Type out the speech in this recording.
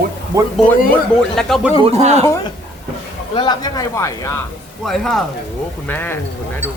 บูทบูทบูทบูทแล้วก็บูทบูทค่ะ แล้วรับยังไงไหวอ่ะ ไหวค่ะ โอ้โหคุณแม่ คุณแม่ดู